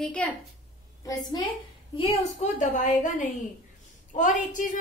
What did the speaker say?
ठीक है, इसमें ये उसको दबाएगा नहीं। और एक चीज।